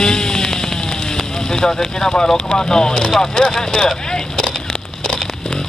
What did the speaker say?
続いてはゼッケンナンバー6番の内川聖也選手。